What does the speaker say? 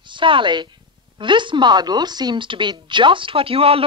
Sally, this model seems to be just what you are looking.